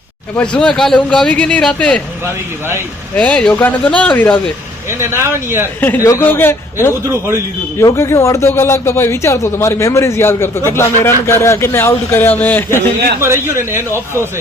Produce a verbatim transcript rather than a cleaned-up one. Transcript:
એ પછી શું હે, કાલે ઊંઘ આવી કે નહીં રાતે? ઊંઘ આવી ગઈ ભાઈ. હે, યોગાને તો ના આવી રાતે. એને ના આવે ને યાર. યોગો કે એને ઉધડું ખોલી લીધું હતું. યોગો કે હું અડધો કલાક તો ભાઈ વિચારતો હતો, મારી મેમરીઝ યાદ કરતો, કેટલા મેં રન કર્યા, કેટલે આઉટ કર્યા મેં. સિરીઝમાં રહી ગયો ને એનો અફસોસ છે.